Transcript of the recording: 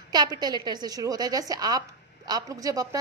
Capital letter से शुरू होता है। जैसे आप लोग जब अपना